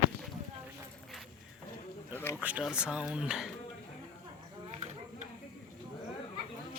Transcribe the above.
Rockstar sound.